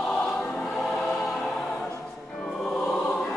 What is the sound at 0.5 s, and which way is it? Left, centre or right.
Choir, centre.